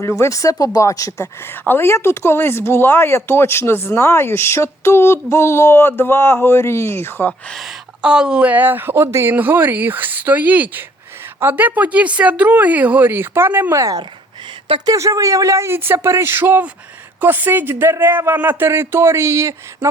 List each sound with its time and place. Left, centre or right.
0.0 s speech: left
1.6 s speech: left
8.0 s speech: centre; by 9.3 s right
9.3 s speech: right
13.7 s speech: right